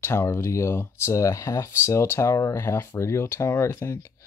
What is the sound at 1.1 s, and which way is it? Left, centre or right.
Speech, left.